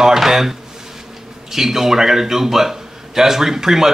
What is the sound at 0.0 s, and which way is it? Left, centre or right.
A man's voice, centre.